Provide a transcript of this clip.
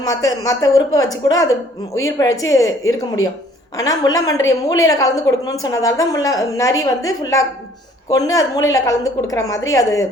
மற்ற உறுப்பை வச்சு கூட அது உயிர் பிழைச்சி இருக்க முடியும். ஆனால் முள்ளம்பன்றியை மூளையில் கலந்து கொடுக்கணும்னு சொன்னதால தான் நரி வந்து ஃபுல்லாக கொன்று அது மூளையில் கலந்து கொடுக்குற மாதிரி அது.